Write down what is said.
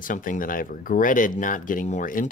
Something that I've regretted not getting more into.